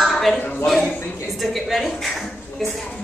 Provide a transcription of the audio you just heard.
Ready? And what are you thinking? Stick it ready?